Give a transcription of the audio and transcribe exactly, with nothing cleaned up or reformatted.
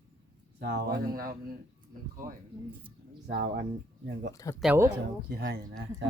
สาวอัน เพราะทางเรามันมันค่อย สาวอันหยังก็ แต๋ว สาวที่ให้นะ.